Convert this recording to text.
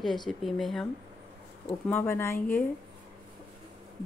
Recipe में हम उपमा बनाएंगे।